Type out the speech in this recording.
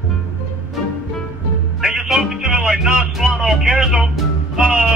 And you're talking to me like nonchalant or casual.